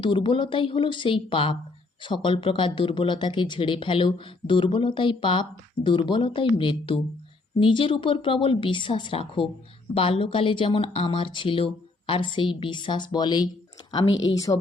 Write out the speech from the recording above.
দুর্বলতাই হলো সেই পাপ। সকল প্রকার দুর্বলতাকে ঝেড়ে ফেলো। দুর্বলতাই পাপ, দুর্বলতাই মৃত্যু। নিজের উপর প্রবল বিশ্বাস রাখো, বাল্যকালে যেমন আমার ছিল, আর সেই বিশ্বাস বলেই আমি এইসব।